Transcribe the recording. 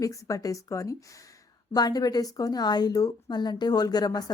Mixie పట్టేసుకొని బాండి పెట్టేసుకొని ఆయిల్ మళ్ళీ అంటే హోల్ గరం మసాలా.